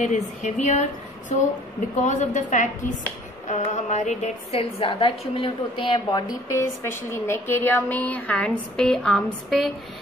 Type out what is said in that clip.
Is heavier. So because of the fact कि हमारे dead cells ज़्यादा एक्यूमुलेट होते हैं बॉडी पे, specially neck area में, हैंड्स पे, आर्म्स पे।